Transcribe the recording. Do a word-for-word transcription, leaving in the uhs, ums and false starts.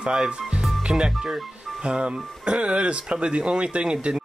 Five connector. Um, that is probably the only thing it didn't.